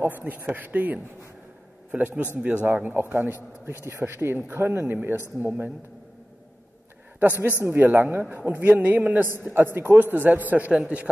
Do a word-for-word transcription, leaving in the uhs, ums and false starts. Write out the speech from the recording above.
Oft nicht verstehen. Vielleicht müssen wir sagen, auch gar nicht richtig verstehen können im ersten Moment. Das wissen wir lange und wir nehmen es als die größte Selbstverständlichkeit.